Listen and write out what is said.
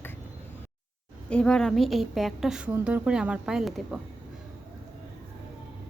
এবার আমি এই প্যাকটা সুন্দর করে আমার পায়ে দেব।